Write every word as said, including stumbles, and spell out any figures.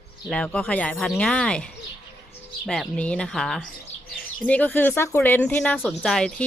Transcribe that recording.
แล้วก็ขยายพันธุ์ง่าย แบบนี้นะคะ อันนี้ก็คือซักคูเลนต์ที่น่าสนใจที่